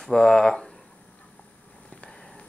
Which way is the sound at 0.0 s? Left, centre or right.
Centre.